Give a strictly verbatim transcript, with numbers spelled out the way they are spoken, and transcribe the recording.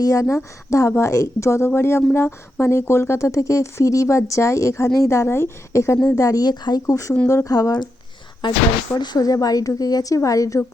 হরিয়ানা ধাবা। এই যতবারই আমরা মানে কলকাতা থেকে ফিরি বা যাই, এখানেই দাঁড়াই, এখানে দাঁড়িয়ে খাই, খুব সুন্দর খাবার। আর তারপর সোজা বাড়ি ঢুকে গেছি। বাড়ি ঢুক।